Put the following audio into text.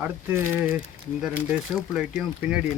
அடுத்து இந்த ரெண்டு சிவப்பு லைட்டையும் பின்னாடி.